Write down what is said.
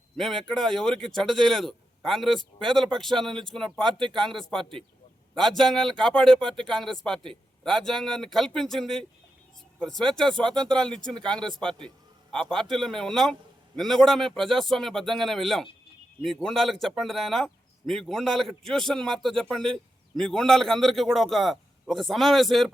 మేము ఎక్కడ ఎవరికి చెడ్డ చేయలేదు. కాంగ్రెస్ పేదల పక్షాన్ని నిలుచుకున్న పార్టీ కాంగ్రెస్ పార్టీ. రాజ్యాంగాన్ని కాపాడే పార్టీ కాంగ్రెస్ పార్టీ. రాజ్యాంగాన్ని కల్పించింది, స్వేచ్ఛ స్వాతంత్రాలను ఇచ్చింది కాంగ్రెస్ పార్టీ. ఆ పార్టీలో మేము ఉన్నాం. నిన్న కూడా మేము ప్రజాస్వామ్యబద్ధంగానే వెళ్ళాం. మీ గూండాలకు చెప్పండి నాయన, మీ గూండాలకు ట్యూషన్ మాత్రం చెప్పండి. మీ గూండాలకు అందరికీ కూడా ఒక సమావేశం ఏర్పాటు.